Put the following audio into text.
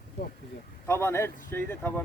Çok güzel. Taban her şeyde taban.